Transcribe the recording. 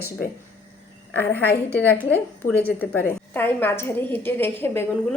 আসবে, আর হাই হিটে রাখলে পুড়ে যেতে পারে। তাই মাঝারি হিটে রেখে বেগুনগুলো।